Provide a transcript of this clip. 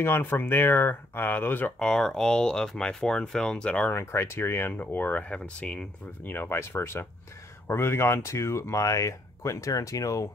Moving on from there, those are all of my foreign films that aren't on Criterion or I haven't seen, you know, vice versa. We're moving on to my Quentin Tarantino.